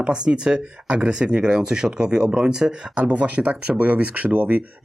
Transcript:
Napastnicy, agresywnie grający środkowi obrońcy, albo właśnie tak przebojowi skrzydłowi.